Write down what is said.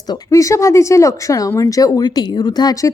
विषबाधेचे लक्षणं म्हणजे उलटी, हृदयाची.